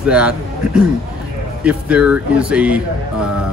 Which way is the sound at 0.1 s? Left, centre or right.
Centre.